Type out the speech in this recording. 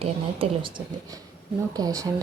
అనేది తెలుస్తుంది. No cash and.